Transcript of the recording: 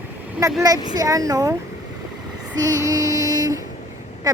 Nag-live si ano, si.